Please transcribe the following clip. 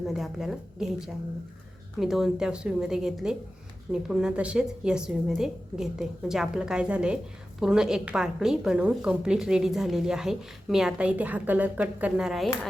मध्ये आपल्याला घ्यायचे आहे. मी दोन त्या सुईमध्ये घेतले आणि पुन्हा तसेच या सुईमध्ये घेते. म्हणजे आपलं काय झालं आहे, पूर्ण एक पाकळी बनवून कंप्लीट रेडी झालेली आहे. मी आता इथे हा कलर कट करणार आहे.